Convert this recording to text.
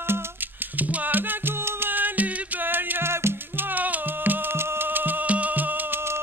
Wa ghẹ gu mwẹ ni bẹrriẹ gbe o.